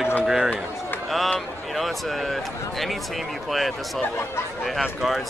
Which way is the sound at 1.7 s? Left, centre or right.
Centre.